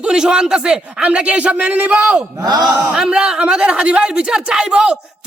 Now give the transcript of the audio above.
Issue আনতেছে। আমরা কি এইসব মেনে নিব? আমরা আমাদের হাদি ভাইয়ের বিচার চাইবো।